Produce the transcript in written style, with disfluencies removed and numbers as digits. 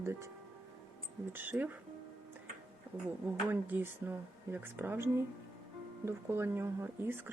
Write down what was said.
Відшив. Вогонь дійсно як справжній довкола нього, іскри.